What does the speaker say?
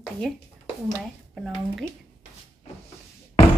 है वो मैं बनाऊंगी।